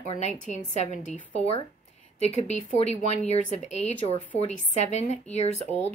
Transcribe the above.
Or 1974. They could be 41 years of age or 47 years old.